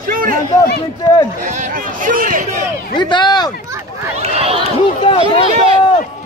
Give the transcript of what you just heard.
Hands up, Clinton! Shoot it! Rebound! Luca, hands up!